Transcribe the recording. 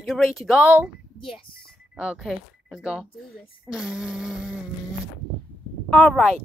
You ready to go? Yes. Okay, let's go. Do this. All right.